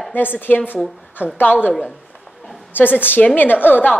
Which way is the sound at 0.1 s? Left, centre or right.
Left.